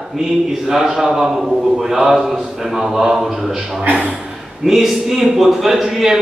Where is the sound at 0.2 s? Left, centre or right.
Centre.